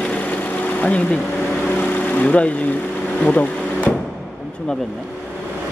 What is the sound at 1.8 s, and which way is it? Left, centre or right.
Vehicle, left.